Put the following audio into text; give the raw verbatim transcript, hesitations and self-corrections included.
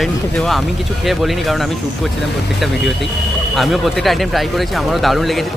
নিয়ে দেবো। আমি কিছু খেয়ে বলিনি, কারণ আমি শ্যুট করছিলাম প্রত্যেকটা ভিডিওতেই। আমিও প্রত্যেকটা আইটেম ট্রাই করেছি, আমারও দারুণ লেগেছে।